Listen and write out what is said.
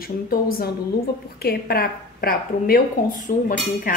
Eu não tô usando luva porque para o meu consumo aqui em casa.